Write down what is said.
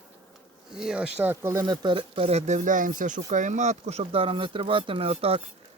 І ось так, коли ми передивляємося, шукаємо матку, щоб даром не тривати, ми отак.